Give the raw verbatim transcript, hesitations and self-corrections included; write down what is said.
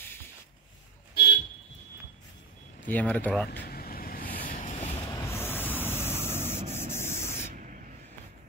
ये हमारे तोराट।